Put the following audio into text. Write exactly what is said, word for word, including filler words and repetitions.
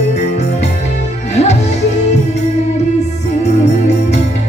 Hadirlah di sini.